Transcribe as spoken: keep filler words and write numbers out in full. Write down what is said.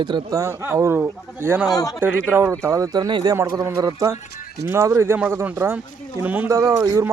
ರೈತರತ್ತ ಅವರು ಏನೋ ಹುಟ್ಟಿರ್ತಾರೆ, ಅವರು ತಳದಿರ್ತಾನೆ ಇದೇ ಮಾಡ್ಕೊತ ಬಂದಿರತ್ತ. ಇನ್ನಾದರೂ ಇದೇ ಮಾಡ್ಕೊತ ಹೊಂಟ್ರ. ಇನ್ನು ಮುಂದಾದ ಇವ್ರ.